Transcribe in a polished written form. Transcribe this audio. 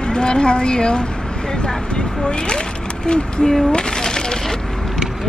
Good, how are you? Here's that food for you. Thank you.